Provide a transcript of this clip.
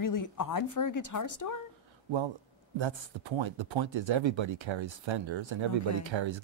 Really odd for a guitar store? Well, that's the point. The point is everybody carries Fenders and everybody carries